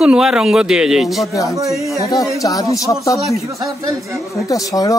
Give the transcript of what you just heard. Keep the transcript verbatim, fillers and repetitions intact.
ନୂଆ ରଙ୍ଗ ଦିଆଯାଇଛି। ରଙ୍ଗ ଦିଆହେଇଛି। ସେଟା ଚାରି ଶତାବ୍ଦୀ, ସେଇଟା ଶୈଳ।